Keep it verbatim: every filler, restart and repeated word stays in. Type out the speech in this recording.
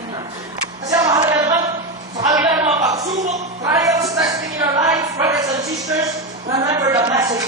Kasi ang mahalaga naman, sa kabila ng mga pagsubok, trials, testing in our lives, brothers and sisters, remember the message.